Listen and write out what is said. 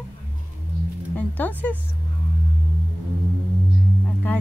Entonces, acá.